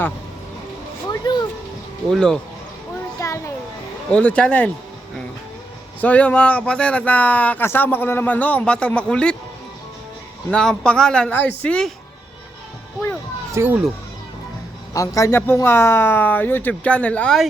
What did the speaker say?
Ulo. Ulo. Ulo channel. Ulo Channel. So yun mga kapatid, at kasama ko na naman no, ang batang makulit na ang pangalan ay si Ulo. Si Ulo. Ang kanya pong YouTube channel ay